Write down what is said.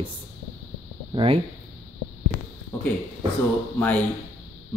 Right? Okay, so my